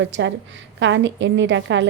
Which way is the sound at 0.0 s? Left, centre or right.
Right.